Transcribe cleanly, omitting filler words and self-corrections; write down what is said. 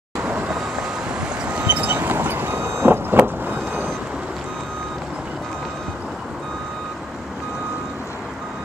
(no speech)